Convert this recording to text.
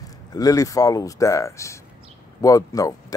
Lily follows Dash. Well, no,